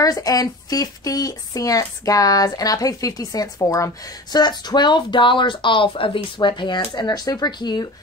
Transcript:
$50, guys, and I paid 50 cents for them. So that's $12 off of these sweatpants, and they're super cute.